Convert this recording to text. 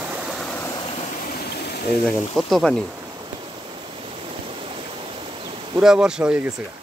এই দেখেন কত পানি, পুরা বর্ষা হয়ে গেছে।